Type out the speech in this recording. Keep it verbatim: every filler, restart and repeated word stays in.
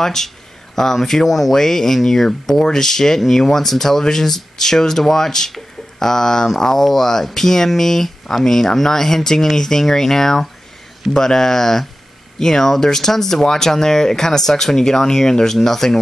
Watch. Um, if you don't wanna wait and you're bored as shit and you want some television shows to watch, um, I'll uh, P M me. I mean, I'm not hinting anything right now, but, uh, you know, there's tons to watch on there. It kinda sucks when you get on here and there's nothing to